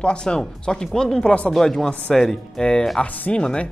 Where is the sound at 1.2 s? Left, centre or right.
Left.